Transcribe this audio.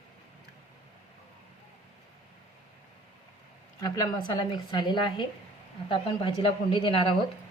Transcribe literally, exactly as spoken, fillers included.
आपला मसाला मिक्स झालेला आहे. आता आपण भाजीला फोडणी देणार आहोत.